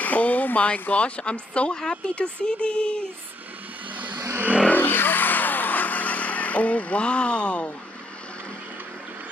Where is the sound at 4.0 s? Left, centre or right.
Right.